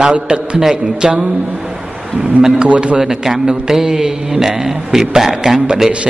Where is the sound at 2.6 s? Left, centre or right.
Right.